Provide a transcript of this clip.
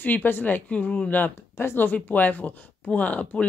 You person like you rule now, person no fit put eye for put hand, put.